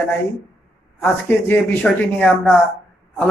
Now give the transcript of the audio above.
জানাই। আজকে যে বিষয়টি নিয়ে আমরা